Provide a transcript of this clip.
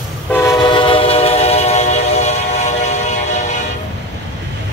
(no speech)